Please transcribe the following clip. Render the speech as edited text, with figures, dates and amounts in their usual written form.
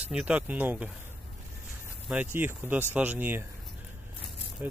Не так много. Найти их куда сложнее.